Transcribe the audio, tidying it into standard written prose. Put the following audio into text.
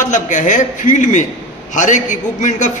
मतलब क्या है, फील्ड में हर एक इक्विपमेंट का।